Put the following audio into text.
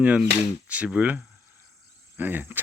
년 된 집을. 예.